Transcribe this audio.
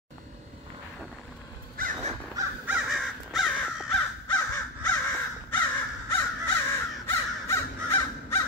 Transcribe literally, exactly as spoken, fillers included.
(no speech)